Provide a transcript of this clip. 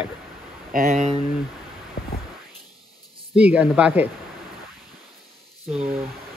And stick and bucket. So.